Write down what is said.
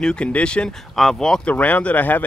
New condition. I've walked around it. I haven't